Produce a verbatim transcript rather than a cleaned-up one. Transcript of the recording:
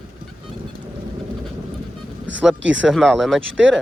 Слабкі сигнали на чотири.